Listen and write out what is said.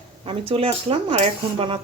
আমি চলে আসলাম আর এখন বানাচ্ছি।